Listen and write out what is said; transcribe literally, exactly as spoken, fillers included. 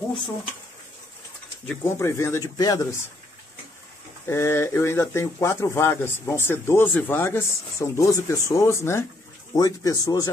Curso de compra e venda de pedras, é, eu ainda tenho quatro vagas, vão ser doze vagas, são doze pessoas, né? Oito pessoas já.